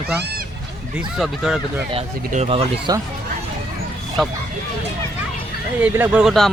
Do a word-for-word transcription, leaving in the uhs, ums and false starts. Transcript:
এনেকুৱা দৃশ্য ভিতৰে ভিতৰতে আছে, ভিতৰৰ ভাগৰ দৃশ্য চব। এই এইবিলাক বৰগত।